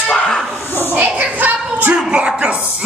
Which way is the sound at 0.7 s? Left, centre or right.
Left.